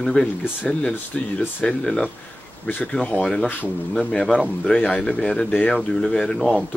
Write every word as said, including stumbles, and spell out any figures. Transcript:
Velge selv, eller styre selv, eller at vi skal kunne ha relasjoner med hverandre. Jeg leverer det, og du leverer noe annet.